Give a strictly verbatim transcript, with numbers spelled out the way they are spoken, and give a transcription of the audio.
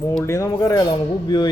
Moulding നമുക്കറിയാലോ, നമുക്ക് ഉപയോഗിക്കാം.